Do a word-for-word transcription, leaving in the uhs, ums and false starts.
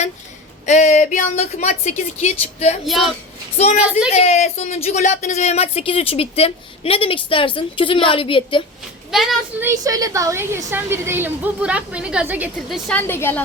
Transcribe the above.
Ee, bir anlık maç sekiz ikiye çıktı. Ya, Son- sonra siz e, sonuncu golü attınız ve maç sekiz üç bitti. Ne demek istersin? Kötü bir mağlubiyetti. Ben aslında hiç öyle dalga geçen biri değilim. Bu Burak beni gaza getirdi. Sen de gel.